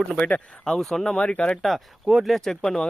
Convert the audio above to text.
கூட்டின்னு போயிட்டு அவங்க சொன்ன மாதிரி கரெக்டாக கோர்ட்லேயே செக் பண்ணுவாங்க.